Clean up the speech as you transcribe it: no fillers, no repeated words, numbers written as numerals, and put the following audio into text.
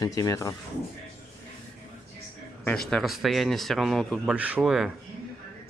Сантиметров. Конечно, расстояние все равно тут большое.